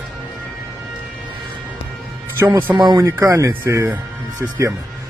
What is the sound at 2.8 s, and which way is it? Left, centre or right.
Speech, right.